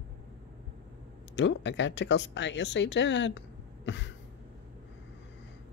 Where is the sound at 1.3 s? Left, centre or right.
Left.